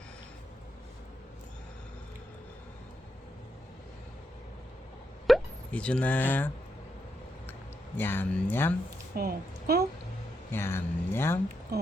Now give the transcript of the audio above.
이준아, 냠냠. 냠냠.